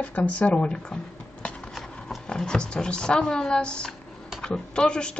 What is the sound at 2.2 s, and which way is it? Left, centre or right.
Speech, centre.